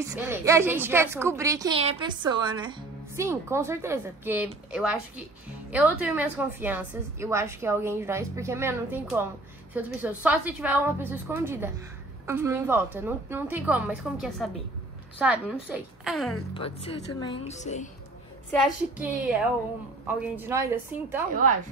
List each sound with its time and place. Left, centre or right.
0.0 s a woman's voice: centre
16.5 s speech: centre
18.5 s a woman's voice: centre
20.3 s a woman's voice: centre